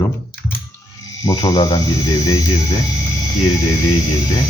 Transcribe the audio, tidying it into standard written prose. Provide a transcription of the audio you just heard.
Motorlardan biri devreye girdi. Diğeri devreye girdi.